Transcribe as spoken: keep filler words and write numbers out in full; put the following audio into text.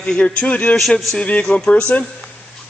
Here to the dealership, see the vehicle in person.